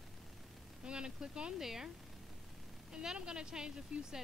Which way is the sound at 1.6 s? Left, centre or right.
Centre.